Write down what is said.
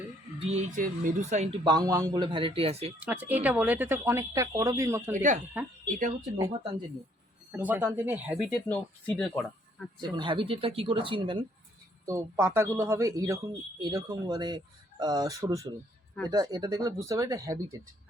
DHA Medusa into বাংওয়াং বলে variety আছে। আচ্ছা, এটা বলো, এটা তো অনেকটা করবির মতন এটা? দেখতে। হ্যাঁ। এটা হচ্ছে Nova Tanzania. Nova Tanzania habitat no সিডের করা। দেখুন হ্যাবিটেটটা কি করে চিনবেন, তো পাতাগুলো হবে এইরকম এইরকম, মানে সরু সরু। এটা দেখলে বুঝতে পারি এটা হ্যাবিটেট।